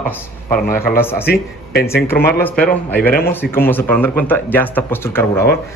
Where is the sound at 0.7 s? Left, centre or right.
Centre.